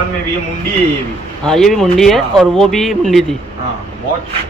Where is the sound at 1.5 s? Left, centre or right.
Centre.